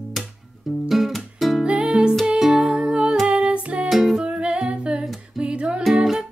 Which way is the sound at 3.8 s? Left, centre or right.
Centre.